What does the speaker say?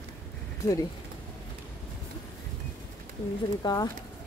임슬이가.